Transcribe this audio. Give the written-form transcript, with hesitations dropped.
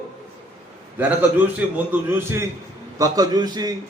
వెనక చూసి, ముందు చూసి, పక్క చూసి.